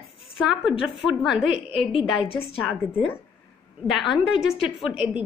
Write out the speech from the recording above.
சாப்பிட்ற ஃபுட் வந்து எப்படி டைஜஸ்ட் ஆகுது, அன்டைஜஸ்டட் ஃபுட் எப்படி.